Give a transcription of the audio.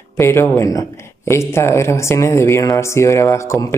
Pero bueno, estas grabaciones debieron haber sido grabadas completamente.